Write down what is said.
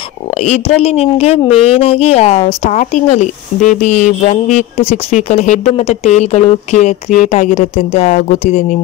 ಇದರಲ್ಲಿ ನಿಮಗೆ ಮೇನಾಗಿ ಸ್ಟಾರ್ಟಿಂಗಲ್ಲಿ baby 1 week to 6 ವೀಕಲ್ಲಿ ಹೆಡ್ ಮತ್ತು ಟೇಲ್ಗಳು ಕ್ರಿಯೇಟ್ ಆಗಿರುತ್ತೆ ಅಂತ ಗೊತ್ತಿದೆ ನಿಮ್ಗೆ.